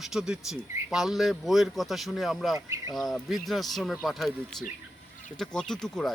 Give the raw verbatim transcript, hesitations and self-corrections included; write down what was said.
কষ্ট দিচ্ছি, পারলে বইয়ের কথা শুনে আমরা বৃদ্ধাশ্রমে পাঠাই দিচ্ছি। এটা কতটুকু রায়?